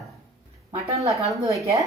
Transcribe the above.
மட்டனில் கலந்து வைக்க.